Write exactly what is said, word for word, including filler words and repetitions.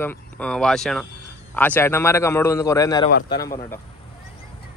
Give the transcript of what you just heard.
Wash ചെയ്യണം. ആ ചേട്ടന്മാരൊക്കെ നമ്മളോട് വന്ന് കുറേ നേരം വർത്താനം പറഞ്ഞു കേട്ടോ.